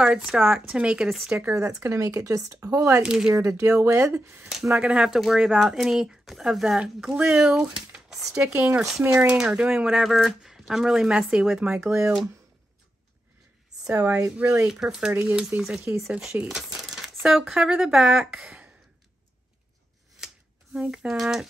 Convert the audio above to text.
Cardstock to make it a sticker. That's going to make it just a whole lot easier to deal with. I'm not going to have to worry about any of the glue sticking or smearing or doing whatever. I'm really messy with my glue, so I really prefer to use these adhesive sheets. So cover the back like that.